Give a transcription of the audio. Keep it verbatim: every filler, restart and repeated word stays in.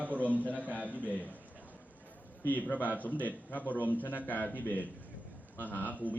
ระบรมชนกาธิเบศร ที่พระบาทสมเด็จพระบรมชนกาธิเบศร มหาภูมิ